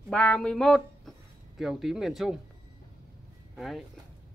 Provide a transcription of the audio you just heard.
31 Kiều tím miền Trung. Đấy.